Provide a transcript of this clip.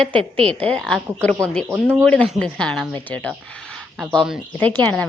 എത്തിയിട്ട് ആ കുക്കർ പൊന്തി ഒന്നും കൂടി നമുക്ക് കാണാൻ പറ്റും കേട്ടോ. അപ്പം ഇതൊക്കെയാണ്.